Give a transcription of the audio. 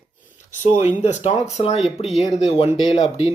So இந்த ஸ்டாக்ஸ்லாம் எப்படி ஏறுது ஒன் டேல அப்படின்னு.